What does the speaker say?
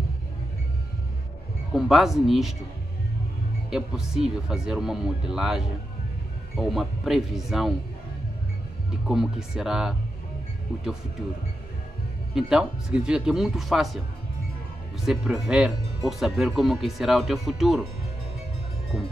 Com base nisto, é possível fazer uma modelagem ou uma previsão de como que será o teu futuro. Então, significa que é muito fácil você prever ou saber como que será o teu futuro. Com